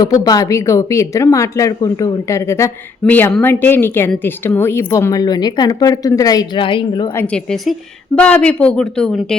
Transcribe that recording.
బాబీ గౌపి ఇద్దరు మాట్లాడుకుంటూ ఉంటారు కదా, మీ అమ్మంటే నీకు ఎంత ఇష్టమో ఈ బొమ్మల్లోనే కనపడుతుందిరా ఈ డ్రాయింగ్లో అని చెప్పేసి బాబీ పొగుడుతూ ఉంటే.